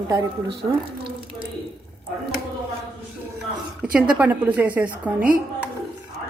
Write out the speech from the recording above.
ఉంటారు ఈ పులుసు. చింతపండు పులుసు వేసేసుకొని.